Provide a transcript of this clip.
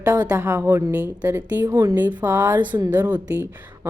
होता हा ओढणी, तर ती ओढणी फार सुंदर होती.